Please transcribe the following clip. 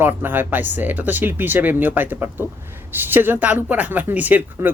plot না হয় পাইছে, এটা তো শিল্পী হিসেবে এমনিও পাইতে পারতো, সেজন্য তার উপর আমার নিজের কোনো